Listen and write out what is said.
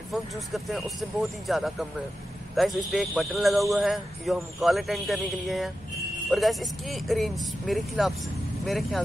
Headphone use करते हैं उससे बहुत ही ज़्यादा कम है। गाइस इस पर एक बटन लगा हुआ है जो हम कॉल अटेंड करने के लिए है। और गाइस इसकी रेंज मेरे ख्याल।